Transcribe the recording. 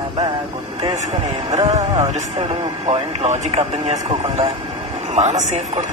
గొంతేసుకుని ఏంద్రా అరుస్తాడు, point logic అర్థం చేసుకోకుండా. మానస్ సేఫ్ కొడతాడు.